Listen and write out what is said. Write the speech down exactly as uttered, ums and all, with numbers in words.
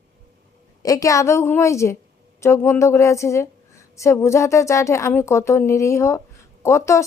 এ কি আদৌ ঘুমাইছে? চোখ বন্ধ করে আছে যে। সে বুঝাতে চাটে আমি কত নিরীহ, কত।